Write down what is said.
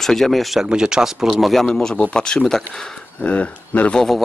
Przejdziemy jeszcze, jak będzie czas, porozmawiamy może, bo patrzymy tak nerwowo.